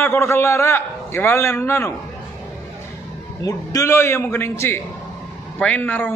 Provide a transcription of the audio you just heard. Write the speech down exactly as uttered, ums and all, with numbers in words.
కొడకల్లారా, ఇవాళ నేనున్నాను ముడ్డులో ఎముక నుంచి పైన నరం.